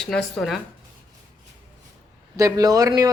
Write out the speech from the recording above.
असतो ना, ते ब्लोअरनी.